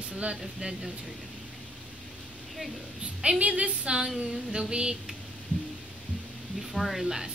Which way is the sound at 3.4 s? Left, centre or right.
Right.